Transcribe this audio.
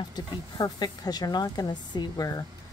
Have to be perfect because you're not going to see where